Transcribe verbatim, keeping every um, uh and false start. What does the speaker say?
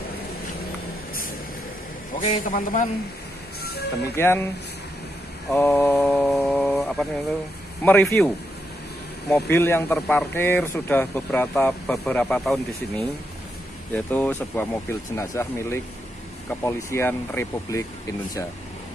Oke teman-teman, demikian oh, apa namanya itu, mereview mobil yang terparkir sudah beberapa beberapa tahun di sini, yaitu sebuah mobil jenazah milik Kepolisian Republik Indonesia.